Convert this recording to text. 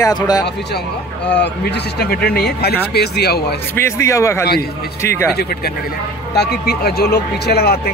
थोड़ा माफी चाहूंगा, music system fitted नहीं है, खाली स्पेस दिया हुआ है। स्पेस दिया हुआ खाली, ठीक है, म्यूजिक फिट करने के लिए, ताकि जो लोग पीछे लगाते हैं।